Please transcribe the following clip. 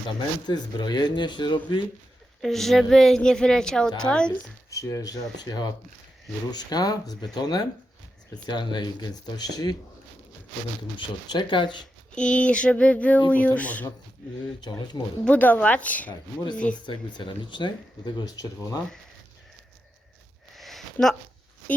Fundamenty, zbrojenie się robi. Żeby nie wyleciało to. Tak, jest, przyjechała gruszka z betonem specjalnej gęstości. Potem to musi odczekać. I żeby był I potem już można ciągnąć mury. Budować. Tak, mury są z cegły ceramicznej, do tego jest czerwona. No.